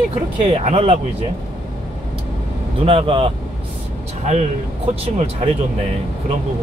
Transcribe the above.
그렇게 안 하려고 이제 누나가 잘 코칭을 잘해줬네. 그런 부분.